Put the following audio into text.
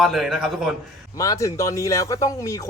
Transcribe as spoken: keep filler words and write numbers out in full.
เลยนะครับทุกคน มาถึงตอนนี้แล้วก็ต้องมีคน